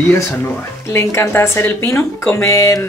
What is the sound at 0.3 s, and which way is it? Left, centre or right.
Speech, left.